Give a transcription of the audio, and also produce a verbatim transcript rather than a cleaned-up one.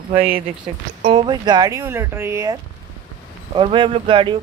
भाई ये देख सकते हो, ओ भाई गाड़ी उलट रही है यार। और भाई हम लोग गाड़ियों।